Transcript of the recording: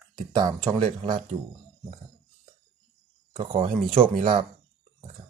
ติดตามช่องเลขนาคราชอยู่นะครับ ก็ขอให้มีโชคมีลาภนะครับ